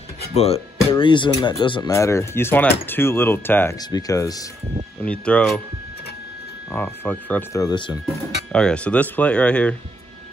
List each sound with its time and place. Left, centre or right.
0.3 s speech: left; by 5.6 s centre
6.7 s speech: centre
8.5 s speech: centre